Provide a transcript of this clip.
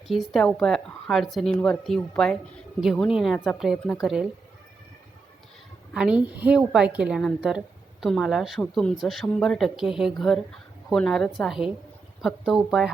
नक्कीच त्या उपाय अडचणींवरती उपाय घेऊन येण्याचा प्रयत्न करेल. आणि हे उपाय केल्यानंतर तुम्हाला तुमचं 100% हे घर होणारच आहे. फक्त उपाय.